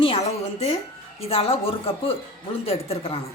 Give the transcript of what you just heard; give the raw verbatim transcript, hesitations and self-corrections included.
அளவு வந்து இதால் ஒரு கப்பு உளுந்து எடுத்துருக்குறாங்க.